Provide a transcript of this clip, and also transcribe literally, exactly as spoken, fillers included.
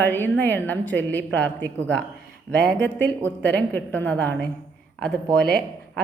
കഴിയുന്ന എണ്ണം ചൊല്ലി പ്രാർത്ഥിക്കുക. വേഗത്തിൽ ഉത്തരം കിട്ടുന്നതാണ്. അതുപോലെ.